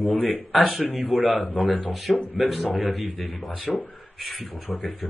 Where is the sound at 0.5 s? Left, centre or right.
Centre.